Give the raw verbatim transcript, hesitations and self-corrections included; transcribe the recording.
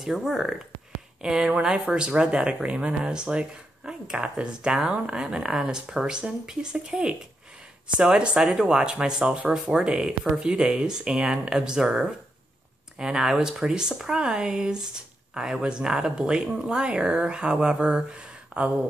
Your word. And when I first read that agreement, I was like, I got this down. I'm an honest person, piece of cake. So I decided to watch myself for a four day, for a few days and observe. And I was pretty surprised. I was not a blatant liar. However, a